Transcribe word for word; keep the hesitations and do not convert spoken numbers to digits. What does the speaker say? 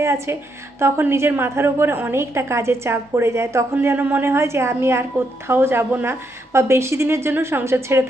আছে, তখন নিজের মাথার ওপরে অনেকটা কাজের চাপ পড়ে যায়। তখন যেন মনে হয় যে আমি আর কোথাও যাব না বা বেশি দিনের জন্য সংসার ছেড়ে।